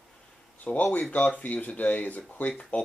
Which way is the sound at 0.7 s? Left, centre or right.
Centre.